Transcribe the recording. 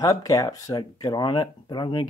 Hubcaps that get on it, but I'm going to